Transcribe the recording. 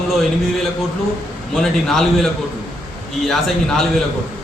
8,000 కోట్లు, మొన్నటి 4,000 కోట్లు, ఈ యాసంగి 4,000 కోట్లు.